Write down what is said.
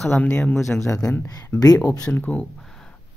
खालामनाया मोजां जागोन, बे अपसनखौ।